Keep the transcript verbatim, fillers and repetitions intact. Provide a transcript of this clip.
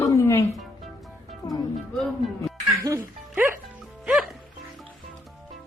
บึ้มยังไง บึ้ม